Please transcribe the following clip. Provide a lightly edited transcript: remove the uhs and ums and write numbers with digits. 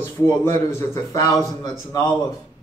Four letters, that's 1,000, that's an aleph.